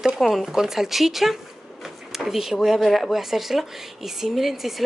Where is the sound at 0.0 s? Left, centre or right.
Centre.